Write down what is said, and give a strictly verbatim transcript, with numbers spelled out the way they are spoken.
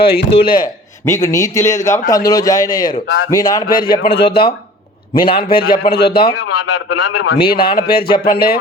హిందువులే. మీకు నీతి లేదు కాబట్టి అందులో జాయిన్ అయ్యారు. మీ నాన్న పేరు చెప్పండి చూద్దాం. మీ నాన్న పేరు చెప్పండి చూద్దాం. మాట్లాడుతున్నా మీరు. మీ నాన్న పేరు చెప్పండి.